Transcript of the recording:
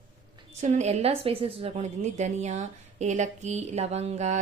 So ನಾನು ಎಲ್ಲ spices ತಗೊಂಡಿದ್ದೀನಿ. ಧನಿಯಾ, ಏಲಕ್ಕಿ, ಲವಂಗ,